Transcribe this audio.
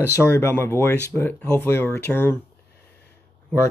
Sorry about my voice, but hopefully it'll return where I